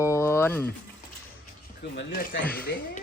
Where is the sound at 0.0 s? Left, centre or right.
Centre.